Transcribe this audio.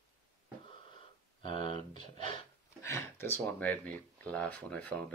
And this one made me laugh when I found